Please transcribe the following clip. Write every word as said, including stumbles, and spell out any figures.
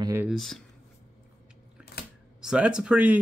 His. So that's a pretty